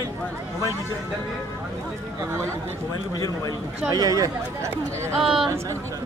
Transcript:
Mobile पीछे, mobile के पीछे, मोबाइल। आइए आइए।